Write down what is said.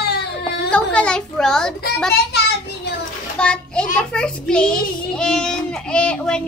Toca Life World, but in the first place, when